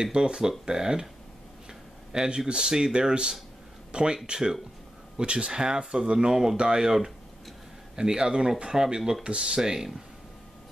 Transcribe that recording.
They both look bad. As you can see, there's 0.2, which is half of the normal diode, and the other one will probably look the same.